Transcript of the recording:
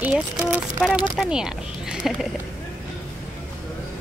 Y estos para botanear.